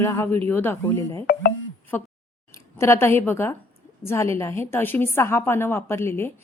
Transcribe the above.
हा व्हिडिओ दाखवलेला आहे फक्त. तर आता हे बघा झालेलं आहे. तर अशी मी 6 पानं वापरलेले.